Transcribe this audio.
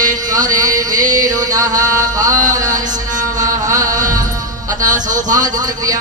ईश्वरे विरुद्धः पारष्णवः। अतः सौभाग्यद्रव्यं।